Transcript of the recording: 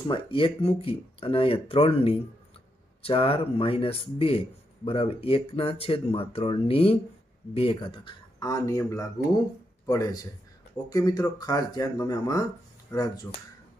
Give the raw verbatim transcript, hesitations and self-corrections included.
એક મૂકી અને અહીંયા ત્રણની ચાર માઇનસ બે બરાબર એકના છેદમાં ત્રણની બે ઘાત. આ નિયમ લાગુ પડે છે. ઓકે મિત્રો, ખાસ ધ્યાન તમે આમાં રાખજો.